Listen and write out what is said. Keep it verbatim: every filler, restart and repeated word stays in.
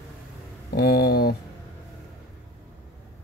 어.